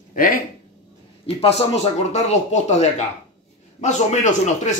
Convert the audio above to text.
Y pasamos a cortar dos postas de acá. Más o menos unos 3